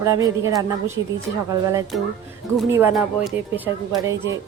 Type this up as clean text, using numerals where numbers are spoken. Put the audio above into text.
আমি এদিকে রান্না বসিয়ে দিয়েছি। সকালবেলা একটু ঘুগনি বানাবো, এতে প্রেশার কুকারে যে।